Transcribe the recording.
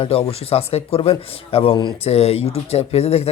অবশ্যই সাবস্ক্রাইব করবেন এবং ইউটিউব পেজে দেখে।